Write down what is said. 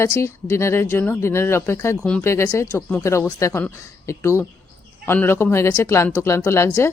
আছি ডিনারের জন্য, ডিনারের অপেক্ষায়। ঘুম পেয়ে গেছে, চোখ মুখের অবস্থা এখন একটু অন্যরকম হয়ে গেছে, ক্লান্ত ক্লান্ত লাগছে।